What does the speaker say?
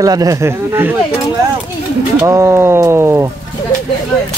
Làโอ้.